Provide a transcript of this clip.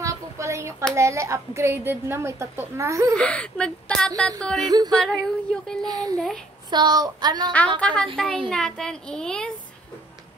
Nga po pala yung ukulele, upgraded na, may tato na. Nagtatato rin pala yung ukulele. So, ano ang kakantahin natin is...